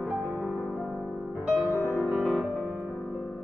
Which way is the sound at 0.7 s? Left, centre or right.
Centre.